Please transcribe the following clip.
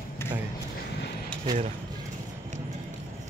Ahí. Mira.